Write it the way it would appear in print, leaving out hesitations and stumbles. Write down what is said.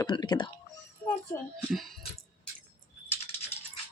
ওখানে রেখে দাও। ঠিক আছে।